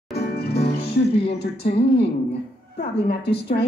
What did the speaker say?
Should be entertaining. Probably not too strange.